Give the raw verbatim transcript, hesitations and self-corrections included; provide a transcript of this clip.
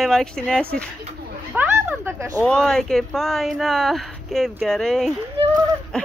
Vaikštinėsit. Valandą kažkur. Oi, kaip faina, kaip gerai.